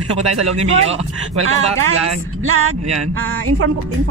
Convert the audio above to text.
Po tayo sa loob ni Mio. Welcome back, guys, vlog. Ayan. Inform.